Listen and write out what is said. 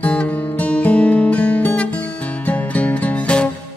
(no speech)